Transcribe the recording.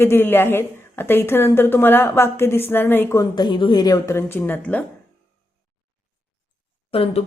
दिलेले आहेत. आता इथं नंतर तुम्हाला वाक्य दिसणार नाही कोणतंही दुहेरी अवतरण चिन्हातलं, परंतु.